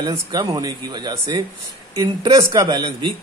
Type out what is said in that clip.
Balance कम होने की वजह से इंटरेस्ट का बैलेंस भी।